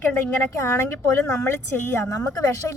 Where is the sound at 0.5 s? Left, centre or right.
Left.